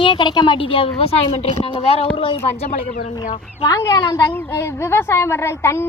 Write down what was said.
கிடைக்க மாட்டேங்குதியா விவசாயம் பண்ணுறதுக்கு. நாங்கள் வேற ஊரில் போய் பஞ்சம் பழைக்க போகிறோம்யா. வாங்க, நான் விவசாயம் பண்ணுறதுக்கு தண்ணி.